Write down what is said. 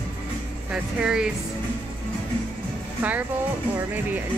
That's Harry's Firebolt, or maybe a